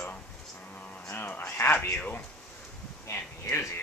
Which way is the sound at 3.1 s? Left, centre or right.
Left.